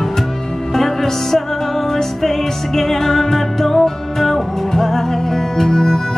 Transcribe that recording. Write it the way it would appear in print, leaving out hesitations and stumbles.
Never saw his face again, I don't know why.